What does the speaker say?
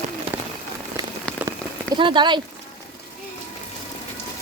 এখানে দাঁড়াই।